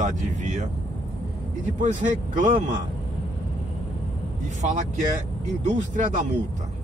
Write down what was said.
De via e depois reclama e fala que é indústria da multa.